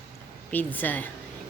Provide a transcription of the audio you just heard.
Pizza.